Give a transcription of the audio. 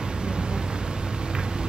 (no speech)